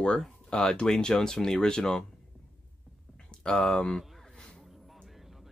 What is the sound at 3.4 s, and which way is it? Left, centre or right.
Speech, centre.